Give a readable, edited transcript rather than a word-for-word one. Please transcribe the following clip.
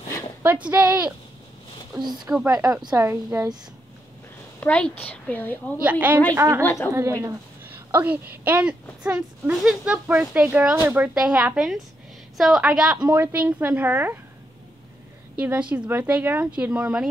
But today, just go bright. Oh, sorry, you guys. Bright, Bailey. All the way bright. It was all the way. I didn't know. Okay, and since this is the birthday girl, her birthday happened, so I got more things than her. Even though she's the birthday girl, she had more money.